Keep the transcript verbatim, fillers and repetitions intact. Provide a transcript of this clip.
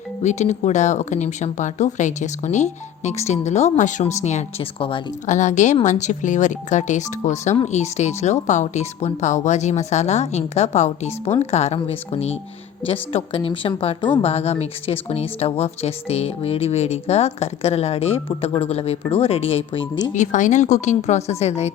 వీటిని కూడా ఒక నిమిషం పాటు ఫ్రై చేసుకుని నెక్స్ట్ ఇందులో మష్రూమ్స్ని యాడ్ చేసుకోవాలి. అలాగే మంచి ఫ్లేవర్ ఇంకా టేస్ట్ కోసం ఈ స్టేజ్లో పావు టీ స్పూన్ పావు బాజీ మసాలా ఇంకా పావు టీ స్పూన్ కారం వేసుకుని జస్ట్ ఒక్క నిమిషం పాటు బాగా మిక్స్ చేసుకుని స్టవ్ ఆఫ్ చేస్తే వేడి వేడిగా కరకరలాడే పుట్టగొడుగుల వేపుడు రెడీ అయిపోయింది. ఈ final cooking process ఏదైతే